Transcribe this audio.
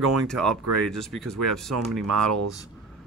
Going to upgrade just because we have so many models.